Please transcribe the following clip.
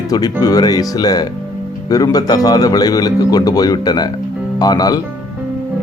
துடிப்பு இவரை சில விரும்பத்தகாத விளைவுகளுக்கு கொண்டு போய்விட்டன. ஆனால்.